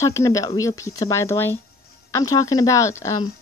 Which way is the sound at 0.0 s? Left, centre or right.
Centre.